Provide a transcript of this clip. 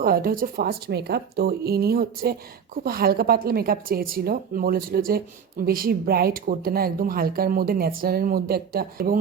এটা হচ্ছে first makeup. তো ইনি হচ্ছে খুব হালকা পাতলা মেকআপ চেয়েছিল, বলেছিল যে বেশি ব্রাইট করতে না, একদম হালকার মধ্যে ন্যাচারালের মধ্যে একটা। এবং